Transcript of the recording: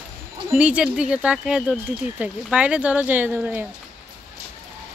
নিচের দিকে তাকায় দৌড় দিতেই থাকে, বাইরে দরজায় দৌড়ায়।